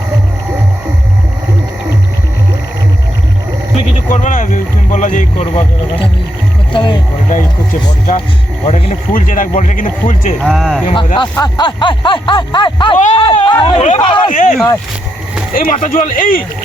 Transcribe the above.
তুমি কিছু করবে না, তুমি বললা যে এই করবা করবা। করতে হবে। বডিটা ই করছে, বডিটা কিন্তু ফুলছে, দেখ বডিটা কিন্তু ফুলছে। হ্যাঁ। কিরম ভাবে দেখ। ও বাবা রে! এই মাথা জল এই।